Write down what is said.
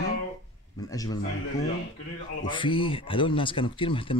من أجمل ما يكون. وفي هدول الناس كانوا كثير مهتمين.